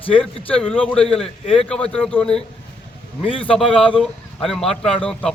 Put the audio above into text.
చేర్కిచ్చే విలువ కూడా ఇయ్యలే. ఏకవచనంతో మీ సభ కాదు అని మాట్లాడడం తప్పు.